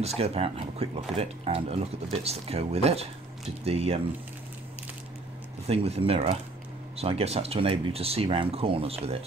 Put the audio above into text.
Endoscope out and have a quick look at it and a look at the bits that go with it. Did the thing with the mirror, so I guess that's to enable you to see round corners with it.